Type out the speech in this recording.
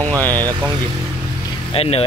Con này là con gì?